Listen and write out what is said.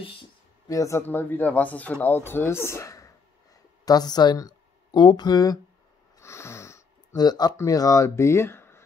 Jetzt hat mal wieder, was es für ein Auto ist. Das ist ein Opel Admiral B.